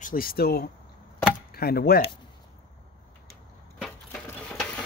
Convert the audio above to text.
Actually still kind of wet.